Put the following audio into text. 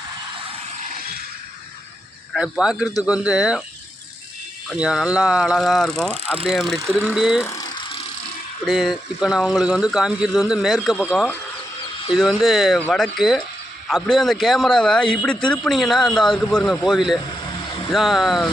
அது பார்க்குறதுக்கு வந்து கொஞ்சம் நல்லா அழகாக இருக்கும். அப்படியே அப்படி திரும்பி இப்படி இப்போ நான் உங்களுக்கு வந்து காமிக்கிறது வந்து மேற்கு பக்கம், இது வந்து வடக்கு. அப்படியே அந்த கேமராவை இப்படி திருப்புனீங்கன்னா அந்த அதுக்கு பாருங்க கோவில். இதுதான்.